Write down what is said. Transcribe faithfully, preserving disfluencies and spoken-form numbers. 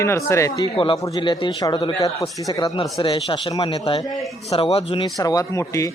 Nursery आहे ती कोल्हापूर जिल्ह्यातील शाडू तालुक्यात पस्तीस एकरात नर्सरी आहे. शासन मान्यता आहे. सर्वात जुनी, सर्वात मोठी.